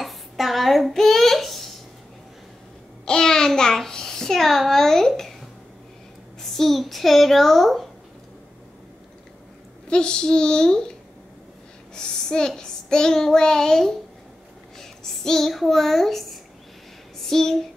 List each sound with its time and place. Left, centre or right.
0.0 s a sound: centre
3.1 s babbling: centre
6.4 s a woman's voice: centre
9.8 s child singing: centre
11.9 s child singing: centre
14.8 s speech: centre
17.2 s a sound: centre